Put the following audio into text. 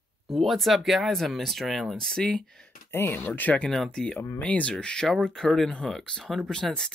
What's up, guys? I'm Mr. Alan C, and we're checking out the Amazer Shower Curtain Hooks, 100%